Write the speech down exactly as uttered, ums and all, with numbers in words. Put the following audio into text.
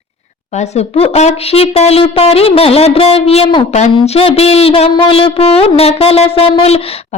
పసుపు అక్షితలు పరిమళ ద్రవ్యము పంచబిల్వములు పూర్ణ కలసములు.